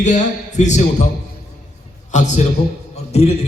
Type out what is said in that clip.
गया, फिर से उठाओ, हाथ से रखो और धीरे धीरे।